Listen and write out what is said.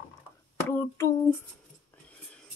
Ту-ту.